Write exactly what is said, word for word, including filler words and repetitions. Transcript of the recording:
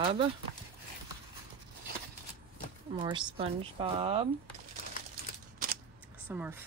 More SpongeBob. Some more.